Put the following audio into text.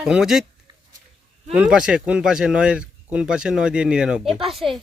সৌমজিৎ, কোন পাশে, কোন পাশে নয়ের, কোন পাশে 9 দিয়ে 99? এ পাশে।